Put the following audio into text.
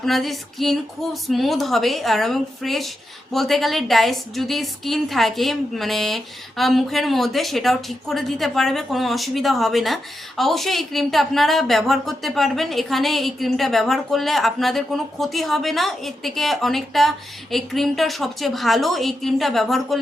আপনাদের স্কিন খুব স্মুথ হবে আর এবং ফ্রেশ বলতে গেলে ডাইস যদি স্কিন থাকে মানে মুখের মধ্যে, সেটাও ঠিক করে দিতে পারবে, কোনো অসুবিধা হবে না। অবশ্যই এই ক্রিমটা আপনারা ব্যবহার করতে পারবেন। এখানে এই ক্রিমটা ব্যবহার করলে আপনাদের কোনো ক্ষতি হবে না। এর থেকে অনেকটা এই ক্রিমটা সবচেয়ে ভালো। এই ক্রিমটা ব্যবহার করলে।